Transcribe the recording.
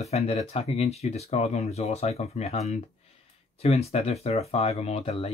Defended attack against you, discard one resource icon from your hand. 2 instead if there are 5 or more delay.